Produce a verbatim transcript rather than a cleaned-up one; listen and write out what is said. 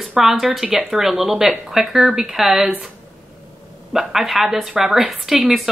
Bronzer to get through it a little bit quicker because I've had this forever. It's taken me so